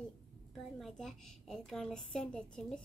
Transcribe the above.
But my dad is gonna send it to Miss.